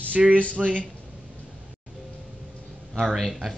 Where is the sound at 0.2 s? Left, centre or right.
Centre.